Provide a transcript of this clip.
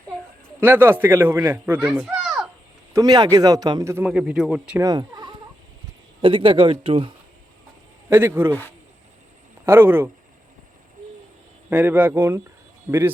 না তো আসতে গেলে হবে না রোদের মধ্যে। তুমি আগে যাও তো, আমি তো তোমাকে ভিডিও করছি না। এদিক তাকাও একটু, এদিক ঘুরো, আরও ঘুরো। মেরে এখন ব্রিজ।